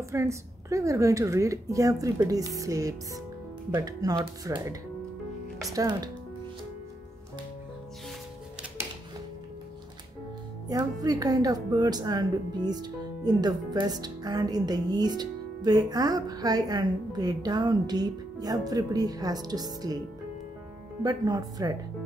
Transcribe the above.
Friends, today we are going to read Everybody Sleeps, but Not Fred. Start. Every kind of birds and beast in the west and in the east, way up high and way down deep, everybody has to sleep, but not Fred.